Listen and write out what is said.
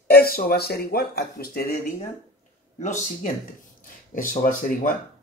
Eso va a ser igual a que ustedes digan lo siguiente. Eso va a ser igual.